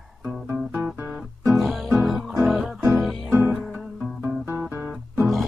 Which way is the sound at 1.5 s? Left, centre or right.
Centre.